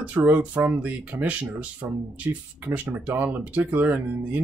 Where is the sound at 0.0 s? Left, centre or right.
Right.